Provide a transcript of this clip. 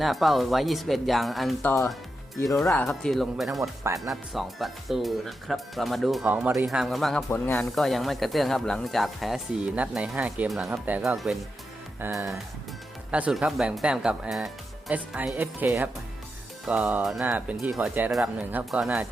หน้าเป้าวัย 21 อย่างอันตออีโรราครับที่ลงไปทั้งหมด 8 นัด 2 ประตูนะครับ เรามาดูของมารีฮามกันบ้างครับผลงานก็ยังไม่กระเตื้องครับหลังจากแพ้ 4 นัดใน 5 เกมหลังครับ แต่ก็เป็น ล่าสุดครับแบ่งแต้มกับSIFK ครับ ก็น่าเป็นที่พอใจระดับหนึ่งครับ ก็น่าจะ